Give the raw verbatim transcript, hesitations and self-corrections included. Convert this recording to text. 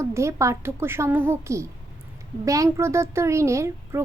মধ্যে পার্থক্যসমূহ কী? ব্যাংক প্রদত্ত ঋণের।